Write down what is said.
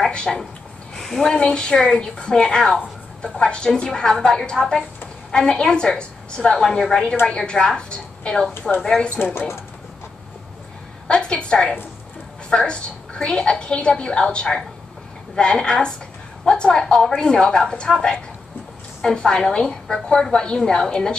Direction. You want to make sure you plan out the questions you have about your topic and the answers so that when you're ready to write your draft, it'll flow very smoothly. Let's get started. First, create a KWL chart. Then ask, what do I already know about the topic? And finally, record what you know in the